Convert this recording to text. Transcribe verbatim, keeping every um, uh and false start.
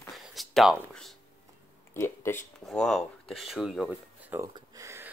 Star Wars. Yeah, there's, wow, there's two Yodas. Okay.